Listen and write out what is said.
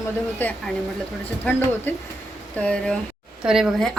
मध्ये होते आणि म्हटलं थोडेसे थंड होते. तर हे बघा, हे.